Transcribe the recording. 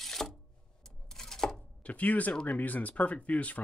To fuse it, we're going to be using this PerfectFuse from